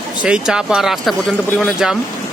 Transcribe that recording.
সেই চাপ আর রাস্তা প্রচণ্ড পরিমাণে জাম।